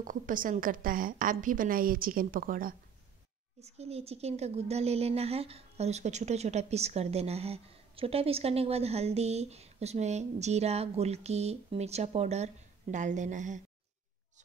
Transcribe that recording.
खूब पसंद करता है। आप भी बनाइए चिकन पकौड़ा। इसके लिए चिकन का गुद्दा ले लेना है और उसको छोटा छोटा पीस कर देना है। छोटा पीस करने के बाद हल्दी, उसमें जीरा, गोलकी, मिर्चा पाउडर डाल देना है।